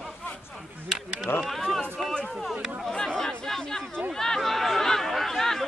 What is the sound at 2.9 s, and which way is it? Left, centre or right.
Speech, centre.